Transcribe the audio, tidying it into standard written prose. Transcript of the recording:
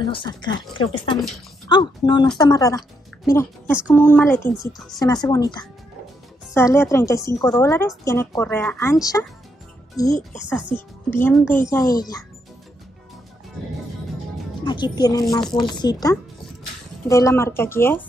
Puedo sacar, creo que está... Oh, no, no está amarrada. Miren, es como un maletincito, se me hace bonita. Sale a $35, tiene correa ancha y es así, bien bella ella. Aquí tienen más bolsita de la marca Guess.